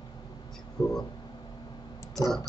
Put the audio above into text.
Типа вот так.